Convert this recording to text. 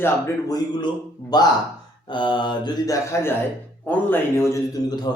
Update বইগুলো বা যদি দেখা যায় অনলাইনেও যদি তুমি কোথাও।